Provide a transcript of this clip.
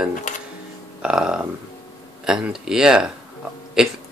And yeah, if